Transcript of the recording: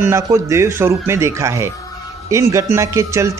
को देव स्वरूप में देखा है। इन घटना के चलते।